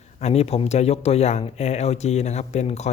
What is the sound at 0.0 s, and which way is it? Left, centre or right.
Speech, left.